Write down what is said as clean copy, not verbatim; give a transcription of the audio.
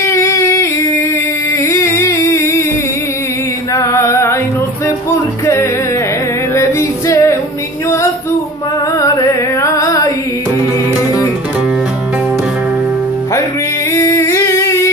Ay, no sé por qué le dice un niño a su madre, ay, ay, Rina.